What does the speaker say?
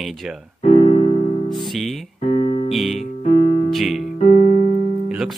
Major. C, E, G. It looks